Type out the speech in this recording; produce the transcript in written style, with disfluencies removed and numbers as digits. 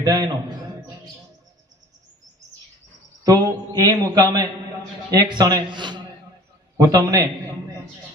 વિદાયનો. તો એ મુકામે એક ક્ષણે હું તમને.